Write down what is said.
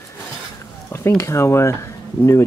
I think our new